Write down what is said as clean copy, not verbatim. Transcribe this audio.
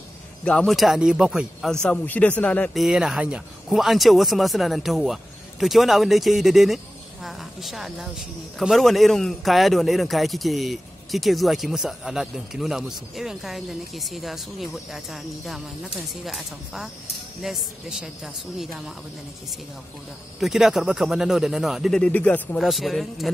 Ga mutane bakwai an samu, shida suna nan, ɗaya yana hanya, kuma an ce wasu ma suna nan tahowa. To ke wani abin da yake yi daidai ne? A'a, insha Allah shi ne. Kamar wani irin kaya da wani irin kaya kike zuwa ki musu alert ɗin, ki nuna musu? Irin kayan da nake saida su ne hudata ni dama. Nakan saida atamfa, lace da shadda, su ne dama abin da nake saida ko da. To kina karɓa kamar na nawa da na nawa? Duk da dai duk gasu kuma za su faɗi. 20.